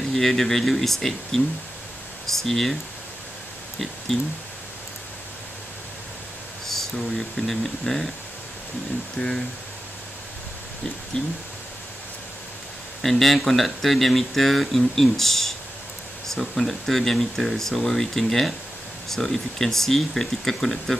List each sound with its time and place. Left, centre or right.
0.1 s speech: centre
4.1 s speech: centre
6.7 s speech: centre
9.2 s speech: centre
11.1 s speech: centre
13.0 s speech: centre